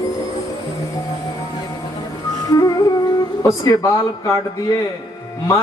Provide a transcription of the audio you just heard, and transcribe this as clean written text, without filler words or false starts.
उसके बाल काट दिए।